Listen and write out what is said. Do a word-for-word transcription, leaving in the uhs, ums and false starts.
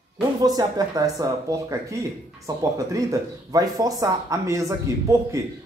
Quando você apertar essa porca aqui, essa porca trinta, vai forçar a mesa aqui. Por quê?